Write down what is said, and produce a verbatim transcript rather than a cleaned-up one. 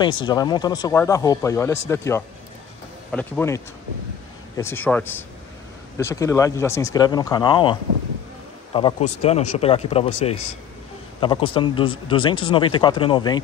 Pensa, já vai montando seu guarda-roupa aí. Olha esse daqui, ó. Olha que bonito. Esse shorts. Deixa aquele like, já se inscreve no canal, ó. Tava custando, deixa eu pegar aqui pra vocês. Tava custando duzentos e noventa e quatro reais e noventa.